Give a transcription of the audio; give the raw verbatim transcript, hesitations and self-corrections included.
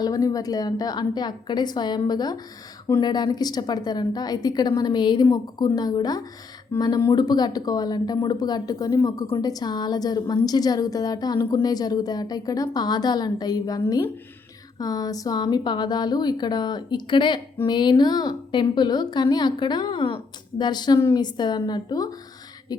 కలవనివ్వట్లేదంట. అంటే అక్కడే స్వయంగా ఉండడానికి ఇష్టపడతారంట. అయితే ఇక్కడ మనం ఏది మొక్కుకున్నా కూడా మనం ముడుపు కట్టుకోవాలంట. ముడుపు కట్టుకొని మొక్కుకుంటే చాలా జరు మంచి జరుగుతుందట, అనుకునే జరుగుతాయట. ఇక్కడ పాదాలంట ఇవన్నీ, స్వామి పాదాలు. ఇక్కడ ఇక్కడే మెయిన్ టెంపుల్, కానీ అక్కడ దర్శనం ఇస్తుంది అన్నట్టు.